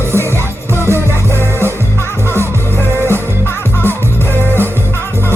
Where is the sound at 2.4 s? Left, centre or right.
Right.